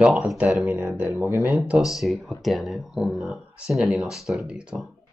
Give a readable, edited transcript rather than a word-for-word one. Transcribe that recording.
Al termine del movimento si ottiene un segnalino stordito.